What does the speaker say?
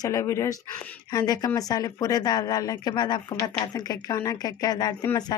चलो वीडियो। हाँ देखो मसाले पूरे डालने के बाद आपको बताते हैं क्या क्या होना, क्या क्या डालते हैं मसाले।